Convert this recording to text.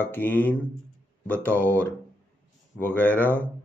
अराकीन बतौर वगैरह।